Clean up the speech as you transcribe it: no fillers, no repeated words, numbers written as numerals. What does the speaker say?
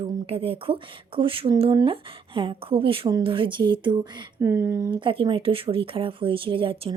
রুমটা দেখো, খুব সুন্দর না? হ্যাঁ, খুবই সুন্দর। যেহেতু কাকিমার একটু শরীর খারাপ হয়েছিল, যার জন্য।